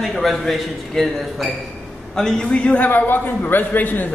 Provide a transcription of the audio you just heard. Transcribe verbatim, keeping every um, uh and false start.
Make a reservation to get in this place. I mean, we do have our walk-ins, but reservation is